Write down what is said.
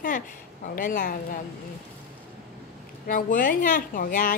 Ha. Còn đây là rau quế ha, ngò gai.